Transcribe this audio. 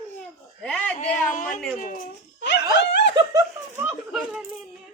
হ্যাঁ দে, আমার নেবো।